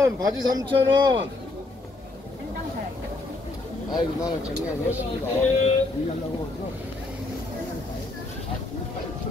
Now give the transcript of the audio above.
바지 3,000원. 아이고, 나는 정리했습니다. 정리하려고.